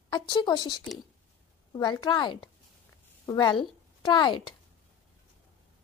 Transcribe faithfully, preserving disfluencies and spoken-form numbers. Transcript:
अच्छी कोशिश की। Well tried. Well tried.